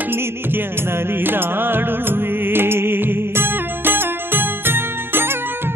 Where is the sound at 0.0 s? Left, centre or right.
Right.